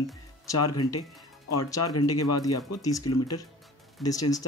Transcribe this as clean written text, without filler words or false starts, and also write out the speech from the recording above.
4 घंटे, और 4 घंटे के बाद ये आपको 30 किलोमीटर डिस्टेंस।